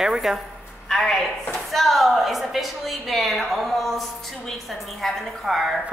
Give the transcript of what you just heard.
There we go. All right, so it's officially been almost 2 weeks of me having the car.